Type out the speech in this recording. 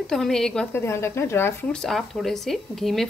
तो हमें एक बात का ध्यान रखना, ड्राई फ्रूट्स आप थोड़े से घी में